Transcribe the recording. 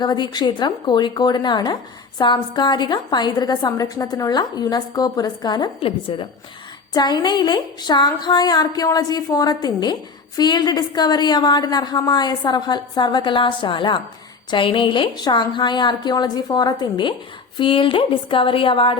ഭഗവതി ക്ഷേത്രം കോഴിക്കോടിനാണ് സാംസ്കാരിക പൈതൃക സംരക്ഷണത്തിനുള്ള യുനെസ്കോ പുരസ്കാരം ലഭിച്ചത്. ചൈനയിലെ ഷാങ്ഹായ് ആർക്കിയോളജി ഫോറത്തിന്റെ ഫീൽഡ് ഡിസ്കവറി അവാർഡിന് അർഹമായ സർവകലാശാല. ചൈനയിലെ ഷാങ്ഹായ് ആർക്കിയോളജി ഫോറത്തിന്റെ field discovery award.